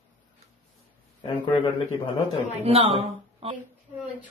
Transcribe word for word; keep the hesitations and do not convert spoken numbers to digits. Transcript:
এরকম করে কাটলে কি ভালো হতো? না।